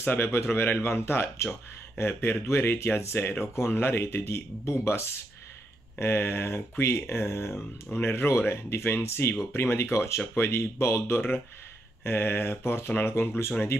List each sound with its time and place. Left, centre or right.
0.0 s speech: left